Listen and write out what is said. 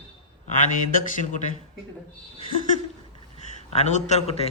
आणि दक्षिण कुठे? आणि उत्तर कुठे?